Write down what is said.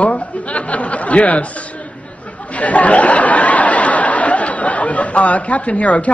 Yes. Captain Hero, tell